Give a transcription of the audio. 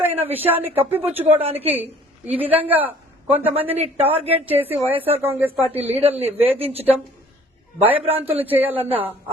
అయిన విషయాన్ని కప్పిపుచ్చుకోవడానికి ఈ విధంగా కొంతమందిని టార్గెట్ చేసి వైఎస్ఆర్ కాంగ్రెస్ పార్టీ లీడర్ని వేధించటం, భయభ్రాంతులు చేయాలన్న.